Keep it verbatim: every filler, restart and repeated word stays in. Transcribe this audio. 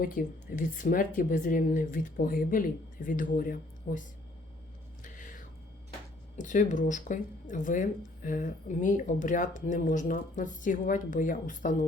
Від смерті безвременної, від погибелі, від горя. Ось. Цією брошкою ви, е, мій обряд не можна надстігувати, бо я установлю.